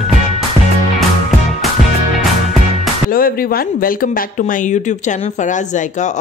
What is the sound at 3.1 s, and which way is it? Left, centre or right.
Speech, left.